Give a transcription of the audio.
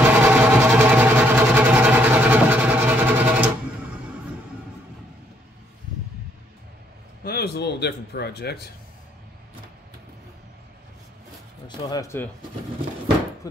Well, that was a little different project. I still have to put